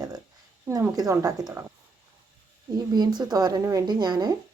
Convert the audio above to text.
ഇനി നമുക്കിത് ഉണ്ടാക്കി തുടങ്ങാം. ഈ ബീൻസ് തോരന് വേണ്ടി ഞാൻ